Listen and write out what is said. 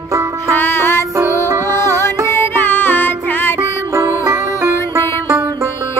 হাসন রাজার মন।